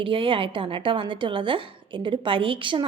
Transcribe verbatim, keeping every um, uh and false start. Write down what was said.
വീഡിയോയായിട്ടാണ് കേട്ടോ വന്നിട്ടുള്ളത്. എന്റെ ഒരു പരീക്ഷണം.